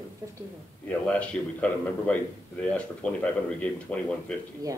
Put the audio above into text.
50? Yeah, last year we cut them, remember they asked for 2,500, we gave them 2,150. Yeah.